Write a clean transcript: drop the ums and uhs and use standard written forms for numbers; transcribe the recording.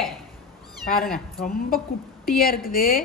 பாருங்க, ரொம்ப குட்டியா இருக்குது.